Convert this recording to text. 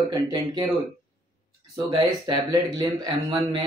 Content के role. So guys, tablet Glimp M1 में।